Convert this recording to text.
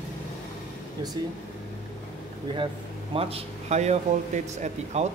You see, we have much higher voltage at the out.